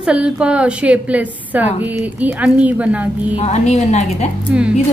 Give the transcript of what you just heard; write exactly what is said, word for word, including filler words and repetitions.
ಸ್ವಲ್ಪ ಶೇಪ್ಲೆಸ್ ಆಗಿ, ಈ ಅನ್ಈವನ್ ಆಗಿ. ಅನ್ಈವನ್ ಆಗಿದೆ. ಇದು.